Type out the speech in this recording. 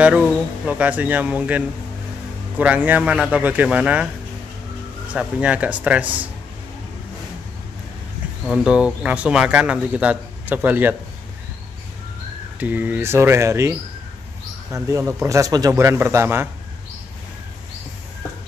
Baru lokasinya mungkin kurang nyaman atau bagaimana, sapinya agak stres. Untuk nafsu makan nanti kita coba lihat di sore hari. Nanti untuk proses pencomboran pertama.